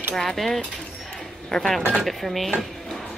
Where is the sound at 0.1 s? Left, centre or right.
Centre.